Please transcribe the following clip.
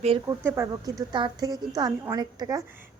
বের করতে পারবো, কিন্তু তার থেকে কিন্তু আমি অনেক টাকা।